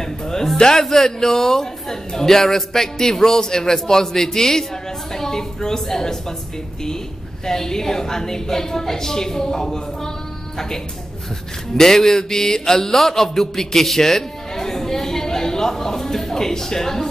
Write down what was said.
Members doesn't know their respective roles and responsibilities, their respective roles and responsibility, then we will unable to achieve our target. There will be a lot of duplication. There will be a lot of duplication.